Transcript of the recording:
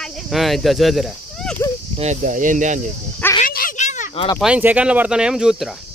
ఇద్దా చదువురా, ఇద్దా ఏంది అని చేసి ఆడ పైన సెకండ్లు పడతానేమో చూస్తురా.